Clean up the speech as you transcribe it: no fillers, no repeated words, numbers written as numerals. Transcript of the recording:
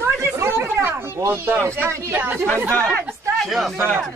Вон там. Встань, встань.